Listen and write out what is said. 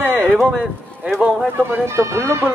앨범 활동을 했던 블룸.